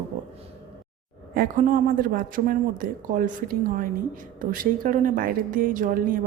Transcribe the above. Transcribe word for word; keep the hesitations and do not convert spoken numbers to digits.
এখনও আমাদের বাথরুমের মধ্যে কল ফিটিং হয়নি, তো সেই কারণে বাইরের দিয়েই জল নিয়ে।